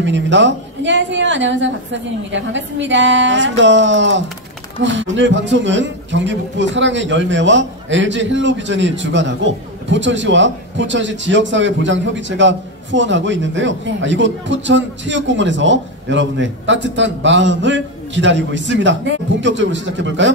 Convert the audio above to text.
민입니다. 안녕하세요. 아나운서 박서진입니다. 반갑습니다. 반갑습니다. 오늘 방송은 경기 북부 사랑의 열매와 LG 헬로비전이 주관하고 포천시와 포천시 지역사회보장협의체가 후원하고 있는데요. 네. 이곳 포천체육공원에서 여러분의 따뜻한 마음을 기다리고 있습니다. 네. 본격적으로 시작해볼까요?